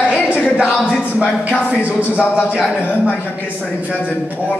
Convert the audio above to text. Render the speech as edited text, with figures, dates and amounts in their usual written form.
Ältere Damen sitzen beim Kaffee so zusammen, sagt die eine, hör mal, ich habe gestern im Fernsehen Porno.